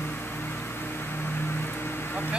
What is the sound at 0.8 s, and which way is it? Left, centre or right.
Vehicle, left.